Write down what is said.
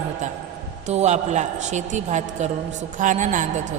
होता. तो आपला शेतीभात करून सुखानं नांदत होता.